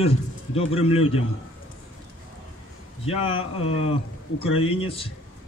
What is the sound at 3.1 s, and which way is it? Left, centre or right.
A man's voice, centre.